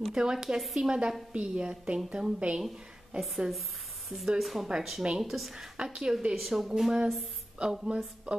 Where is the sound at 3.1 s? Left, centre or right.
Right.